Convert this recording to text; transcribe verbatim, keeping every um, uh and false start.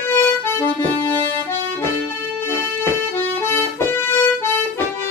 (no speech)